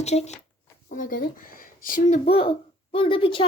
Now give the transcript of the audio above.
Çek. Ona göre. Şimdi burada bir